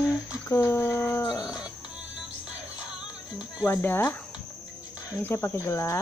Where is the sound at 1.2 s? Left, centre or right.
Left.